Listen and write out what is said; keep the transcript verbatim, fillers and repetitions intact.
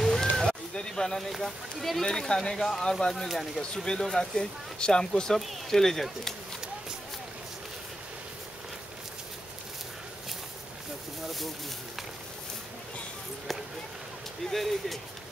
इधर ही बनाने का, इधर ही खाने का और बाद में जाने का। सुबह लोग आते, शाम को सब चले जाते। तुम्हारा दो ग्रुप है, इधर एक है।